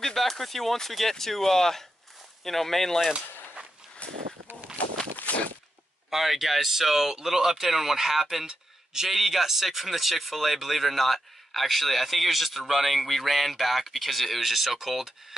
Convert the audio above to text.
Get back with you once we get to, you know, mainland. All right, guys, so little update on what happened. JD got sick from the Chick-fil-A, believe it or not. Actually, I think it was just the running. We ran back because it was just so cold.